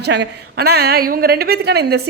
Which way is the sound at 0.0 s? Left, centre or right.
Right.